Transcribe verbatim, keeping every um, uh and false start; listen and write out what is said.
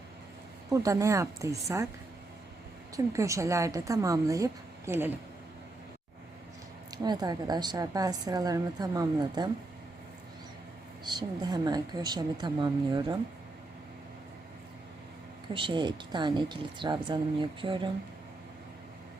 Burada ne yaptıysak tüm köşelerde tamamlayıp gelelim. Evet arkadaşlar, ben sıralarımı tamamladım. Şimdi hemen köşemi tamamlıyorum. Köşeye iki tane ikili trabzanımı yapıyorum.